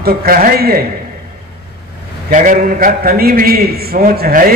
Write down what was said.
तो कहऽ हियै कि अगर उनका तनी भी सोच है।